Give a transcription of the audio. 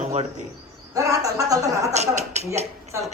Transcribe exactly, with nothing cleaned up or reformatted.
उघडते. धरा हाताला, हाताला धरा, हाताला धरा. या, चला.